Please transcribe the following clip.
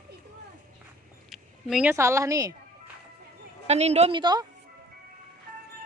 Mie-nya salah nih. Kan Indomie toh?